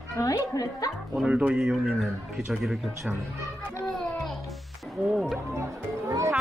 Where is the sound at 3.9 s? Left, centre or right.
Centre.